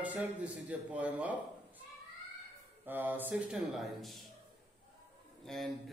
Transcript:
This is a poem of 16 lines and.